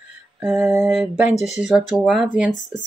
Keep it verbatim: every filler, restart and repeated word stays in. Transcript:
będzie się źle czuła, więc